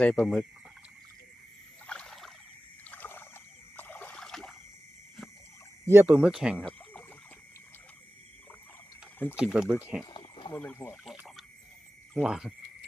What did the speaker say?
ส่ปลาหมึก เหยื่อปลาหมึกแห้งครับ มันกินปลาหมึกแห้ง มันเป็นหัว หวก